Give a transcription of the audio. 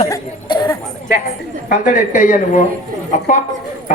కళ్ళజోడు ఎట్టుకయ్యా నువ్వు. అప్ప.